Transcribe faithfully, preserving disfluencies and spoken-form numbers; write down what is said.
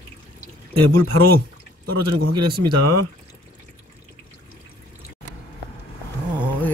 예, 물 바로 떨어지는 거 확인했습니다. 어,